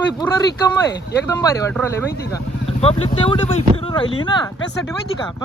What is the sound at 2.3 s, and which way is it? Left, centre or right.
Speech, left.